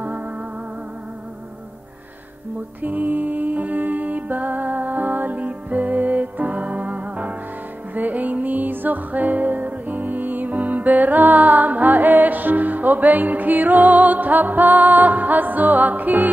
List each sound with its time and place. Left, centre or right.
2.8 s music: right